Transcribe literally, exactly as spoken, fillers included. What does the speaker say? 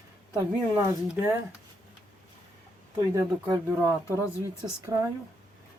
Так, він у нас йде, то йде до карбюратора звідси з краю.